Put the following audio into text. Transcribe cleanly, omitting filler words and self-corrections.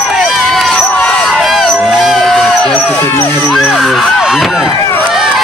Jessica Maddie and Jenna.